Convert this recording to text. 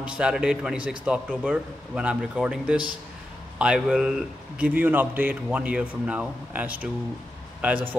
Saturday, 26th October, when I'm recording this, I will give you an update 1 year from now as a